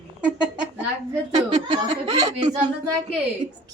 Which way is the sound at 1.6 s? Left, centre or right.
Centre.